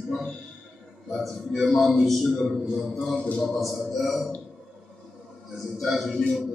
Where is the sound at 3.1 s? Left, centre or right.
Centre.